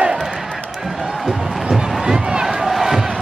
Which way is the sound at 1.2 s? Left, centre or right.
Centre.